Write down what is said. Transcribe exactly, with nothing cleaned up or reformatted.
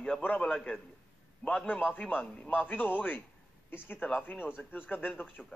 दिया, बुरा भला कह दिया, बाद में माफी मांग ली, माफी तो हो गई, इसकी तलाफी नहीं हो सकती, उसका दिल दुख चुका।